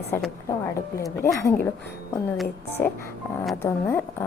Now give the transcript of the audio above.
അടുപ്പിലോ എവിടെയാണെങ്കിലും ഒന്ന് വെച്ച് അതൊന്ന്.